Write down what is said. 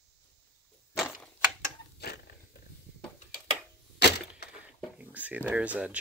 You can see there's a